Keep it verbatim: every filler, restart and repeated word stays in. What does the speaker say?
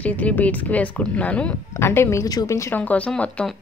Three three బీడ్స్కి వేసుకుంటున్నాను, అంటే మీకు చూపించడం కోసం మొత్తం.